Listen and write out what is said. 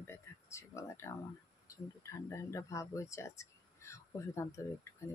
ব্যথা করছে গলাটা আমার, প্রচণ্ড ঠান্ডা ঠান্ডা ভাব হয়েছে আজকে। ওষুধ আনতে হবে একটুখানি।